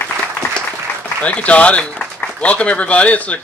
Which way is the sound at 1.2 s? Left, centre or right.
Left.